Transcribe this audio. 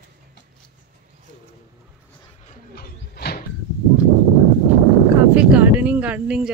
काफ़ी गार्डनिंग।